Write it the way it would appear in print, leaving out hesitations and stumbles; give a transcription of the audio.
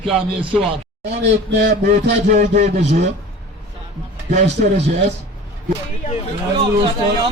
İkramiyesi var. 10 ekmeğe muhtaç olduğumuzu göstereceğiz. Değerli dostlar.